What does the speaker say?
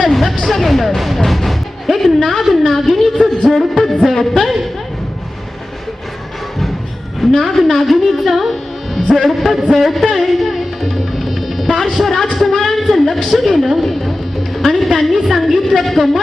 लक्ष गेलं. एक नाग नागिनीचं जोडप जळतंय, नाग नागिनीचं जोडप जळतंय. पार्श्व राजकुमारांचं लक्ष गेलं आणि त्यांनी सांगितलं, कमळ.